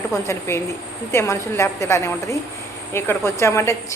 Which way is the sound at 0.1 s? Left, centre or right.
Left.